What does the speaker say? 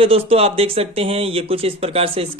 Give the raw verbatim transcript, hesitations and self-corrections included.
दोस्तों आप देख सकते हैं ये कुछ इस प्रकार से।